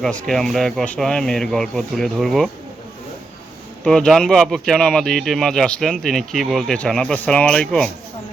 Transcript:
আজকে আমরা এক অসহায় মেয়ের গল্প তুলে ধরব। তো জানবো আপু কেন আমাদের ইউটিউবের মাঝে আসলেন, তিনি কি বলতে চান। আপু আসসালামু আলাইকুম।